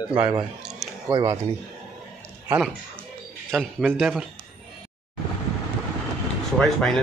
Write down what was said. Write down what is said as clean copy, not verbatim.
Bye bye, कोई बात नहीं है ना, चल मिलते हैं फिर। So guys final.